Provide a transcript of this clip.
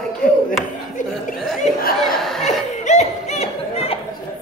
Like you.